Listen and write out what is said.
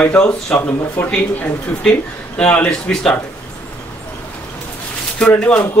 White House, shop number 14 and 15. Let's be started. చూడండి, మనం.